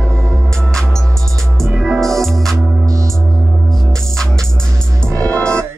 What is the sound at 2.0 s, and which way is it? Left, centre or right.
Music, centre.